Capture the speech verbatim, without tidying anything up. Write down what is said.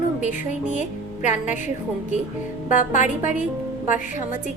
বিষয় নিয়ে প্রাণনাশের হুমকি বা পারিবারিক বা সামাজিক।